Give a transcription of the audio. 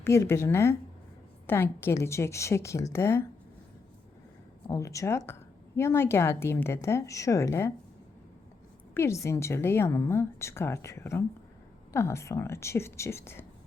Birbirine denk gelecek şekilde olacak. Yana geldiğimde de şöyle bir zincirle yanımı çıkartıyorum. Daha sonra çift çift.